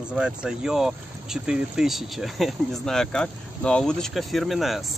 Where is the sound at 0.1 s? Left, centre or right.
Centre.